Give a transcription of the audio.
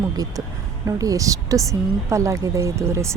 ಮುಗೀತು. ನೋಡಿ, ಎಷ್ಟು ಸಿಂಪಲ್ಲಾಗಿದೆ ಇದು ರೆಸಿಪಿ.